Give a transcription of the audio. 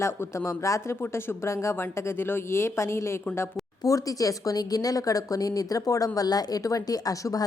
ఉత్తమం. రాత్రిపూట శుభ్రంగా వంటగదిలో ఏ పని లేకుండా పూర్తి చేసుకొని గిన్నెలు కడుక్కొని నిద్రపోవడం వల్ల ఎటువంటి అశుభాలు.